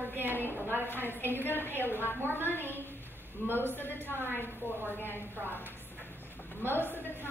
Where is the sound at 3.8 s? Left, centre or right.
Left.